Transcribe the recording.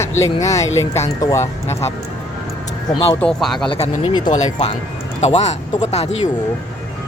เล็งง่ายเล็งกลางตัวนะครับ ผมเอาตัวขวาก่อนแล้วกันมันไม่มีตัวอะไรขวาง แต่ว่าตุ๊กตาที่อยู่